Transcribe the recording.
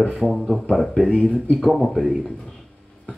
Fondos para pedir y cómo pedirlos.